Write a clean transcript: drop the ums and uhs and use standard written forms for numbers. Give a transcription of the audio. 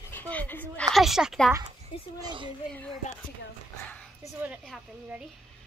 I suck that. This is what I did when you were about to go. This is what happened. You ready?